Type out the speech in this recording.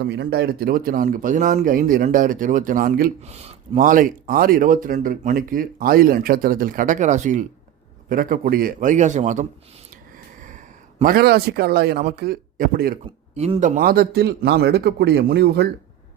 2024 14/5/2024 மாலை 6:22 மணிக்கு ஆயில நட்சத்திரத்தில் கடக ராசியில் பிறக்கக்கூடிய வைகாசி மாதம் மகர ராசிக்காரர்களாகிய நமக்கு எப்படி இருக்கும்? இந்த மாதத்தில் நாம் எடுக்கக்கூடிய முடிவுகள்